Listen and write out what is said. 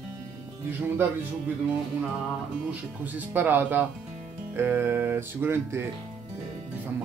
Diciamo, dargli subito una luce così sparata sicuramente vi fa male.